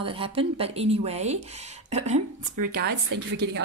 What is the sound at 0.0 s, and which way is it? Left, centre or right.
Speech, centre.